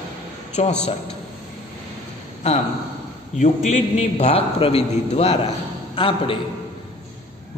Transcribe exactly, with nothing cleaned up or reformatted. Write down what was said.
ચોસઠ. આમ યુક્લિડની ભાગ પ્રવિધિ દ્વારા આપણે.